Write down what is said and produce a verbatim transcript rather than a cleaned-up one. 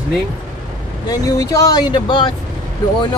Link. Then you which oh, you the boss, the owner.